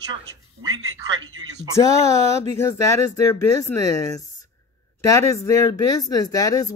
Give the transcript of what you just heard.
Church. We need credit unions for Duh, because that is their business. That is their business. That is